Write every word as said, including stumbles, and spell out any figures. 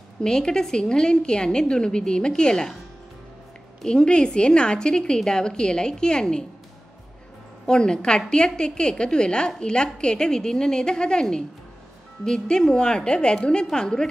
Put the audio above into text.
මේකට සිංහලෙන් කියන්නේ දුනු විදීම කියලා. ඉංග්‍රීසියෙන් ආචරි ක්‍රීඩාව කියලයි කියන්නේ. ඔන්න කට්ටියත් එක්ක එකතු වෙලා ඉලක්කයට විදින්න නේද හදන්නේ. විද්දේ මුවාට වැදුනේ පඳුරට.